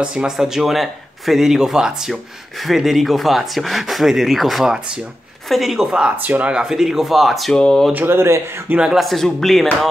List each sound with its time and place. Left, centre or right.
0.0 s speech: centre
6.2 s speech: right
6.5 s speech: centre
7.9 s speech: right
8.7 s speech: centre
9.0 s speech: centre